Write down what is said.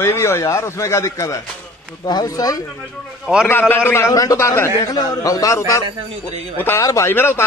कोई भी हो यार, उसमें क्या दिक्कत है? बहुत सही। और निकाल, और निकाल। पैंट उतार, पैंट। हाँ, उतार उतार उतार भाई मेरा, उतार।